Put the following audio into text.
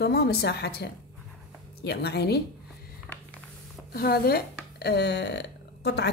فما مساحتها؟ يلا عيني، هذا قطعة.